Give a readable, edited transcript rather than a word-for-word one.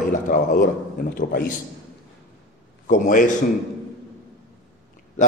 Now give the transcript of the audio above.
Y las trabajadoras de nuestro país, como es la